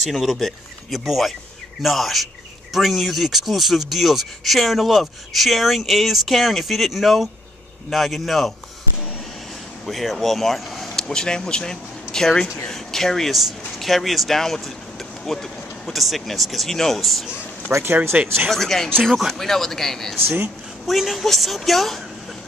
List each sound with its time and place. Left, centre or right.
0.0 s speech: centre
9.8 s speech: centre
17.8 s speech: right
18.5 s speech: centre